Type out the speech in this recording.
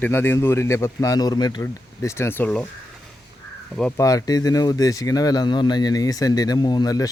അധികം ദൂരമില്ല, 400 metre distance ഉള്ളൂ. അപ്പോൾ പാർട്ടി ഇതിന് ഉദ്ദേശിക്കുന്ന വില എന്ന് പറഞ്ഞു കഴിഞ്ഞാൽ ഈ സെൻറ്റിന് 3.5 ലക്ഷം.